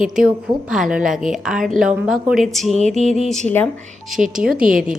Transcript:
খেতেও খুব ভালো লাগে। আর লম্বা করে ঝিঙে দিয়ে দিয়েছিলাম, সেটিও দিয়ে দিলাম।